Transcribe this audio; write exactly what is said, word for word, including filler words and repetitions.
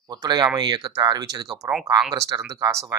ஒத்துழையாமை இயக்கத்தை அறிவிச்சதுக்கப்புறம் காங்கிரஸ்ல இருந்து காசு வாங்கி.